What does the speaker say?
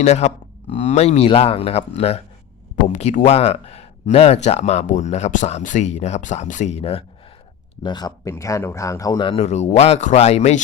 นะครับไม่มีล่างนะครับนะ ผมคิดว่าน่าจะมาบนนะครับ 3 4 นะครับ 3 4 นะครับเป็นแค่แนวทางเท่านั้น หรือว่าใครไม่